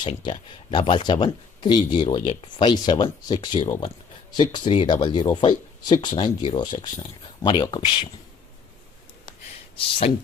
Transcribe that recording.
సంఖ్య 7730857601, 6300569069. మరి ఒక విషయం. సంఖ్య.